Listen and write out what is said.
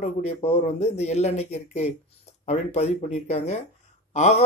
கூடிய பவர் வந்து இந்த எள்ளெண்ணெய்க்கு இருக்குது அப்படின்னு பதிவு பண்ணியிருக்காங்க.